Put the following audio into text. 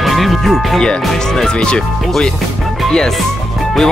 My name is You. Yeah, nice to meet you. Yes. We